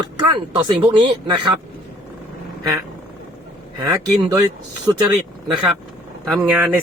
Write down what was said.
กลั้นต่อสิ่งพวกนี้นะครับ หากินโดยสุจริตนะครับทำงานใน